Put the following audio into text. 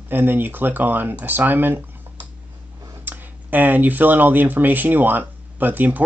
And then you click on assignment and you fill in all the information you want. But the important